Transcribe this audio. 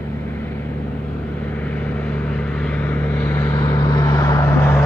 (no speech)